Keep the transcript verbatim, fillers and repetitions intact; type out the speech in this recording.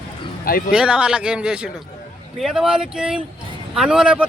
పేదవాళ్ళకి ఏం చేసిండు? పేదవాళ్ళకి అన్నం లేకపోతే.